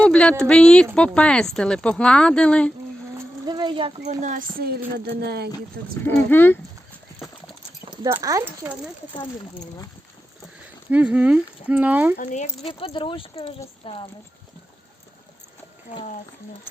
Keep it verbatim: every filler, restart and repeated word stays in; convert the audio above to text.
Люблять, би їх попестили, погладили. Диви, як вона сильно до неї тут збоку. Угу. До Арчі вона така не була. Угу. Ну. Вони як дві подружки вже стали. Класно.